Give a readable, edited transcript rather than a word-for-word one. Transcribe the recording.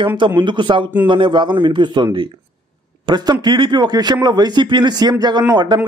వ్యూహంతో ముందుకు సాగుతుందనే వాదన వినిపిస్తోంది. ప్రస్తుతం టీడీపీ ఒక విషయంలో వైసీపీని, సీఎం జగన్ను అడ్డంగా